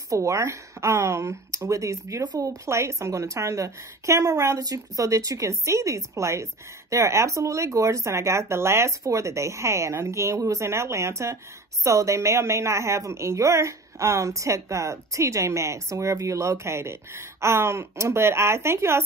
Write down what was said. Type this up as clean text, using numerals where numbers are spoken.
Four with these beautiful plates. I'm going to turn the camera around so that you can see these plates. They are absolutely gorgeous, and I got the last four that they had. And again, we was in Atlanta, so they may or may not have them in your TJMaxx, wherever you're located. But I thank you all.